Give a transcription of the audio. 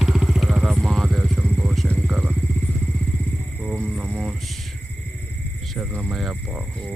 హర హర మహాదేవ శంభో శంకర. ఓం నమో శరణమయ్యప్ప.